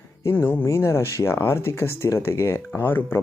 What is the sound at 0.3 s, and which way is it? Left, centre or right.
Speech, left.